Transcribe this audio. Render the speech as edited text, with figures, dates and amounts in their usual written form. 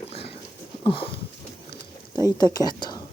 О, та й таке то.